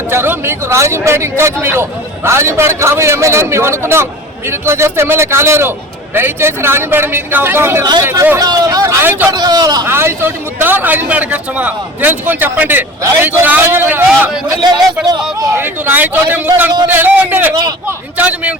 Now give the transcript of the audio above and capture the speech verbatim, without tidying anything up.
వచ్చారు. మీకు రాజంపేట ఇన్ఛార్జ్, మీరు రాజంపేట కాబోయే ఎమ్మెల్యే అని మేము అనుకున్నాం. మీరు ఇట్లా చేస్తే ఎమ్మెల్యే కాలేరు. దయచేసి రాజంపేట మీదకి అవగాహన లేదు. రాయచోటి రాయచోటి ముద్ద, రాజంపేట కష్టమా తెలుసుకొని చెప్పండి. మీకు రాజ మీకు రాయచోటి ముద్ద అనుకుంటే వెళ్ళిపోండి. ఇన్ఛార్జ్ మేము.